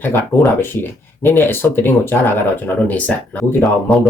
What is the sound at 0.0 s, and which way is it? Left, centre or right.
Speech, left.